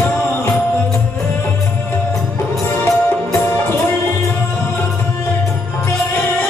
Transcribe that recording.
करे। कोई याद करे।